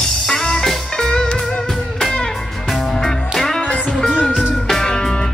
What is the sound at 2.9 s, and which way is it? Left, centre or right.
Music, centre.